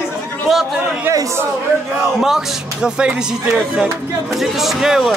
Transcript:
Wat een race! Max, gefeliciteerd, gek. We zitten schreeuwen.